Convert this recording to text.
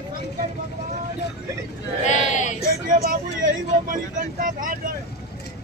शंकर भगवान की। देखिए बाबू, यही वो मणिकर्णिका घाट है।